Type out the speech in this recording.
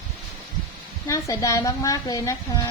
น่าเสียดายมากๆเลยนะคะ